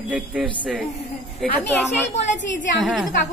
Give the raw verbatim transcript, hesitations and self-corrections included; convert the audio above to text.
দেখতে এসছে। আমি এসেই বলেছি যে আমি কিন্তু কাকু।